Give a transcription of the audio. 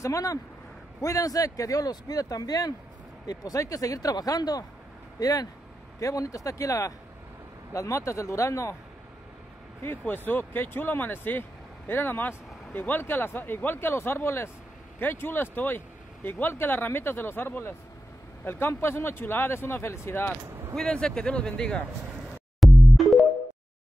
Semana. Cuídense, que Dios los cuide también. Y pues hay que seguir trabajando. Miren, qué bonito está aquí las matas del durazno. Hijo de su, qué chulo amanecí. Miren nada más, igual que a los árboles. Qué chulo estoy. Igual que las ramitas de los árboles. El campo es una chulada, es una felicidad. Cuídense, que Dios los bendiga.